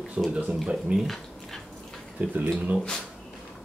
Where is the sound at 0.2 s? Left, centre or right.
Right.